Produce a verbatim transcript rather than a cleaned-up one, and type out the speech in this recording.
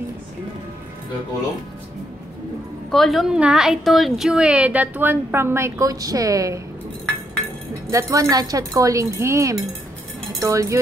The column? Column nga, I told you eh. That one from my coach eh. That one not yet calling him. I told you.